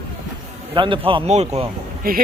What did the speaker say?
나 근데 밥 안 먹을 거야.